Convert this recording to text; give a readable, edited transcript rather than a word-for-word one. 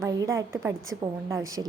വൈഡായിട്ട് പഠിച്ച് പോകേണ്ട ആവശ്യമില്ല.